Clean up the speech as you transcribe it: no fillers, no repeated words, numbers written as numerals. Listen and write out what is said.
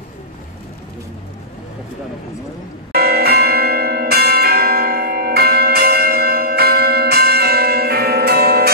Capitano.